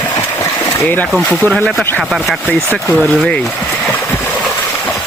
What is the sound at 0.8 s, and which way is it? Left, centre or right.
Speech, left.